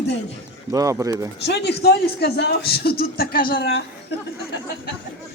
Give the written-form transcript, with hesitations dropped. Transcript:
День. Добрий день. Що ніхто не сказав, що тут така жара?